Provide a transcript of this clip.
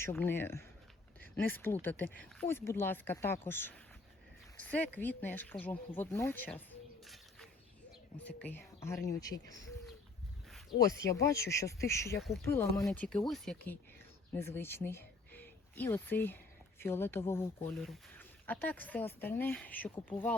Щоб не сплутати. Ось, будь ласка, також все квітне, я ж кажу, водночас. Ось який гарнючий. Ось я бачу, що з тих, що я купила, у мене тільки ось який незвичний. І оцей фіолетового кольору. А так все остальне, що купувала.